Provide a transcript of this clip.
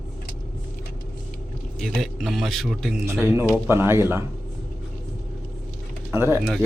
ಇದೇ ನಮ್ಮ ಶೂಟಿಂಗ್ ಮನೆ. ಇನ್ನೂ ಓಪನ್ ಆಗಿಲ್ಲ ಅಂದರೆ. ಇನ್ನು.